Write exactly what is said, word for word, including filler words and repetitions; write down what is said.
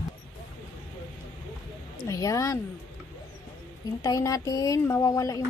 Ayan. Hintayin natin, mawawala yung